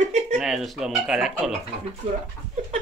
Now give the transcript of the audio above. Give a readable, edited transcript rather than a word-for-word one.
N-ai adus la mâncare acolo? Friptura.